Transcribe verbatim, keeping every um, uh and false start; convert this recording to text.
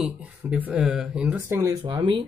Interestingly, Swami.